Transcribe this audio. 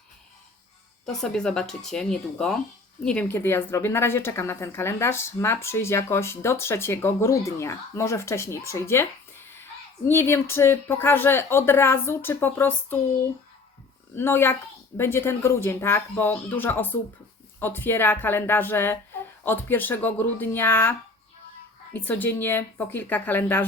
To sobie zobaczycie niedługo. Nie wiem, kiedy ja zrobię. Na razie czekam na ten kalendarz. Ma przyjść jakoś do 3 grudnia. Może wcześniej przyjdzie. Nie wiem, czy pokażę od razu, czy po prostu, no jak będzie ten grudzień, tak? Bo dużo osób otwiera kalendarze od 1 grudnia i codziennie po kilka kalendarzy.